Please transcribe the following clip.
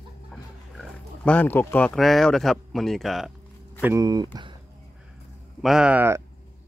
บ้านกกอกแล้วนะครับ มื้อนี้ก็เป็นมา